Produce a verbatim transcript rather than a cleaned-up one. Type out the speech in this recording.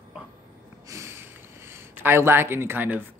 I lack any kind of